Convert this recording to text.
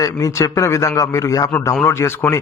నేను చెప్పిన విధంగా మీరు యాప్ను డౌన్లోడ్ చేసుకొని.